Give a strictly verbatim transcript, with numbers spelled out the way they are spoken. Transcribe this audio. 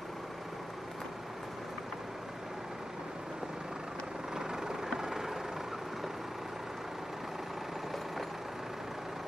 (no speech)